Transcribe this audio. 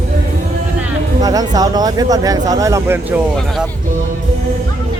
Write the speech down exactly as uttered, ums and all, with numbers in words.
มาทั้งสาวน้อยเพชรบ้านแพงสาวน้อยลำเพลินโชว์นะครับ